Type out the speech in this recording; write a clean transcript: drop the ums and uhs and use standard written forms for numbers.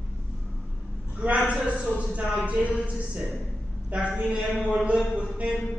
Grant us so to die daily to sin, that we may evermore live with him.